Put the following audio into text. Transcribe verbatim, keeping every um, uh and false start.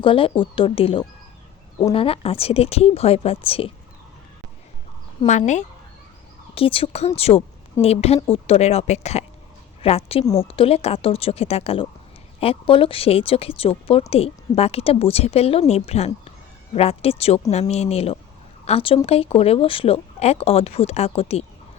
গলায় উত্তর দিল, ওনারা আছে দেখেই ভয় পাচ্ছি। মানে? কিছুক্ষণ চুপ, নিভ্রাণ উত্তরের অপেক্ষায়। রাত্রি মুখ তুলে কাতর চোখে তাকালো। এক পলক সেই চোখে চোখ পড়তেই বাকিটা বুঝে ফেলল নিভ্রাণ। রাত্রি চোখ নামিয়ে নিল। আচমকাই করে বসল এক অদ্ভুত আকুতি।